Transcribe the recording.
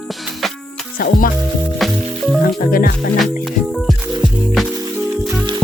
Sa uma ang kaganapan natin.